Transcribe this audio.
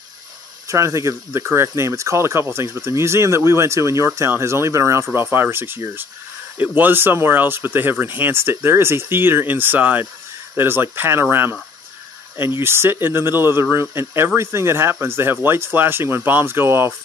I'm trying to think of the correct name. It's called a couple of things, but the museum that we went to in Yorktown has only been around for about 5 or 6 years. It was somewhere else, but they have enhanced it. There is a theater inside that is like panorama. And you sit in the middle of the room, and everything that happens, they have lights flashing when bombs go off.